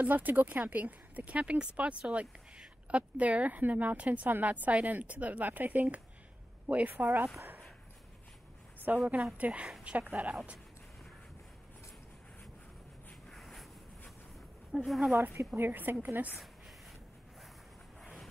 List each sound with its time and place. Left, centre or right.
0.0 s speech: right
8.9 s a woman's voice: centre
13.3 s a sound: centre
14.9 s speech: centre
15.3 s speech: right
18.0 s a sound: centre